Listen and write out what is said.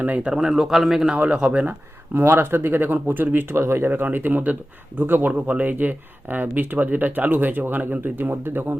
নেই, তার মানে লোকাল মেঘ না হলে হবে না। মহারাষ্ট্রের দিকে দেখুন প্রচুর বৃষ্টিপাত হয়ে যাবে, কারণ ইতিমধ্যে ঢুকে পড়বে। ফলে এই যে বৃষ্টিপাত যেটা চালু হয়েছে ওখানে কিন্তু ইতিমধ্যে দেখুন।